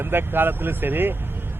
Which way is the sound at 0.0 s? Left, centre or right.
Right.